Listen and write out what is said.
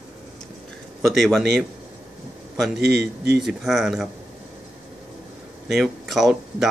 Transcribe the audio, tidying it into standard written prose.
ปกติวันนี้ วันที่ 25 นะครับ นี่เขา